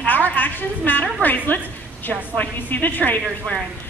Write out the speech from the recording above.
Our Actions Matter bracelets, just like you see the traders wearing.